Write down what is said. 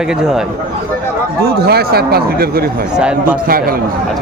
KG হয়? দুধ হয় 4-5 লিটার করে হয়। 4-5 খায়।